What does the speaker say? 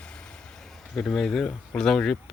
പിന്നെ ഇത് കുളുതമൊഴി.